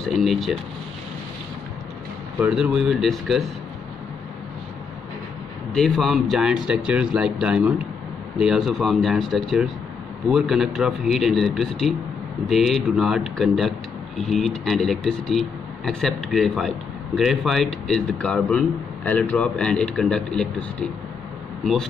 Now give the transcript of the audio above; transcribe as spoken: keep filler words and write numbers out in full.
In nature. Further, we will discuss they form giant structures like diamond. They also form giant structures. Poor conductor of heat and electricity. They do not conduct heat and electricity except graphite. Graphite is the carbon allotrope and it conducts electricity. Most.